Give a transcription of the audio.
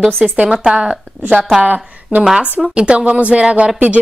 Do sistema já tá no máximo. Então vamos ver agora pedir.